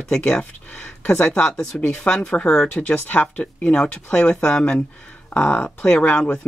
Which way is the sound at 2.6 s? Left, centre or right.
Left.